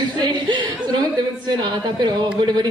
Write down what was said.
Sì, sono molto emozionata, però volevo.